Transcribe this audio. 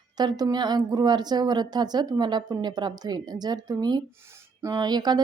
तर तुम्ही गुरुवारचं व्रताचं तुम्हाला पुण्य प्राप्त होईल. जर तुम्ही एकादशी.